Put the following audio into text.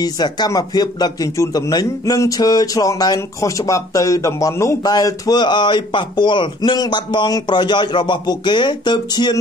សកម្មភាពដឹកជញ្ជូនទំនិញនិងឈើឆ្លងដែនខុសច្បាប់ទៅតំបន់នោះ ដែលធ្វើឲ្យប៉ះពាល់និងបាត់បង់ប្រយោជន៍របស់ពួកគេ ទើបឈាន។